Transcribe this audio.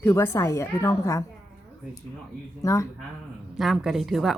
ถือว่าใสอ่ะพี่น้องคะ Because you're not using เนาะ two hands. น้ำก็ได้ถือว่า